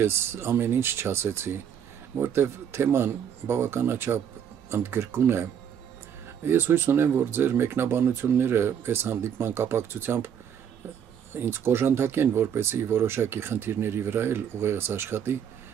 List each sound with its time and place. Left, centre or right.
0.0 s speech: right
11.3 s speech: right